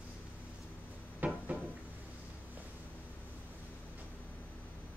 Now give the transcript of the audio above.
(no speech)